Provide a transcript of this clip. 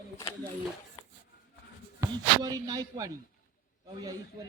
उठलेले आहे ईश्वरी नाईकवाडी. पाहूया ईश्वरी.